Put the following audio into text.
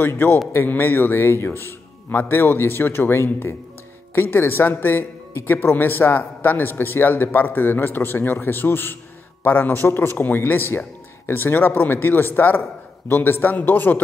Yo en medio de ellos. Mateo 18:20. Qué interesante y qué promesa tan especial de parte de nuestro Señor Jesús para nosotros como iglesia. El Señor ha prometido estar donde están dos o